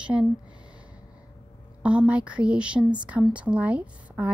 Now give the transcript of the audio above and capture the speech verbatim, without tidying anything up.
All my creations come to life. I